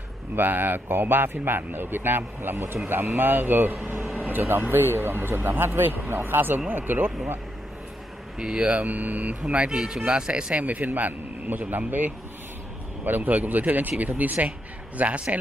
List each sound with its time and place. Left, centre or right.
0.4 s speech: right
8.4 s speech: right
8.8 s speech: right
9.5 s speech: right
10.6 s speech: right